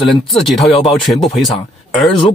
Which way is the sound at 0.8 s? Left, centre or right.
Centre.